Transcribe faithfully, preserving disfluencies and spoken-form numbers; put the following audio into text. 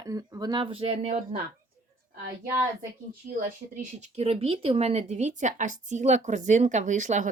Вона вже не одна. Я закінчила ще трішечки робіт, і у мене, дивіться, аж ціла корзинка вийшла.